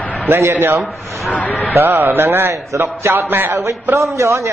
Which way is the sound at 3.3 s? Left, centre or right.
Right.